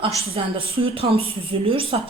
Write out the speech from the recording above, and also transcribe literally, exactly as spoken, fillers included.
Aş süzəndə suyu tam süzülür, sapları.